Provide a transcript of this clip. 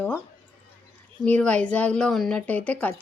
మీరు వైజాగ్లో ఉన్నట్టయితే.